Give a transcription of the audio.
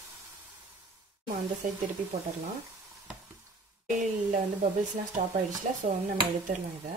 அந்த சைடு திருப்பி போட்டுடலாம். ஆயிலில் வந்து பபிள்ஸ்லாம் ஸ்டாப் ஆகிடுச்சுல, ஸோ வந்து நம்ம எடுத்துடலாம் இதை.